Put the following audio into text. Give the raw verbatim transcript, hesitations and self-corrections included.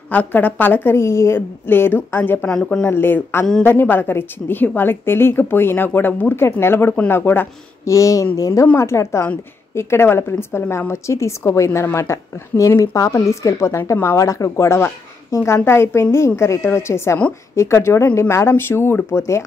అక్కడ పలకరి లేదు అని చెప్పని అనుకున్నది లేదు, అందరినీ పలకరించింది. వాళ్ళకి తెలియకపోయినా కూడా ఊరికే నిలబడుకున్నా కూడా ఏందేందో మాట్లాడుతూ ఉంది. ఇక్కడే వాళ్ళ ప్రిన్సిపల్ మ్యామ్ వచ్చి తీసుకోపోయిందనమాట. నేను మీ పాపని తీసుకెళ్ళిపోతానంటే మా వాడు అక్కడ గొడవ. ఇంకంతా అయిపోయింది, ఇంకా రిటర్న్ వచ్చేసాము. ఇక్కడ చూడండి మేడం షూ ఊడిపోతే.